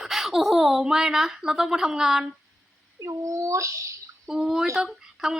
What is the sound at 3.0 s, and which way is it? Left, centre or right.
Speech, right.